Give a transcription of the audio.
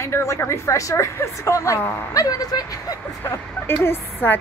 Like a refresher. So I'm like, am I doing this right? So. It is such